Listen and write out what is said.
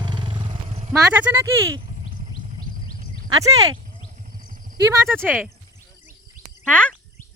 মাছ আছে নাকি? আছে? কি মাছ আছে? হ্যাঁ।